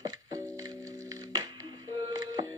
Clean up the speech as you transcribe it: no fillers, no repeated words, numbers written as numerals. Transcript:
(no speech)